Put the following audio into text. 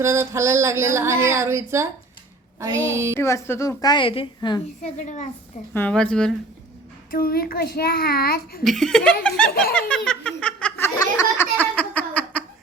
दात हलायला लागलेला आहे आरोहीचा. आणि ते वाचतो तू, काय आहे ते? हां. हे सगळं वाचतं. हां, वाच बरं. तुम्ही कसे आहात?